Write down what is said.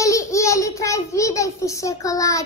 E ele traz vida a esse chocolate.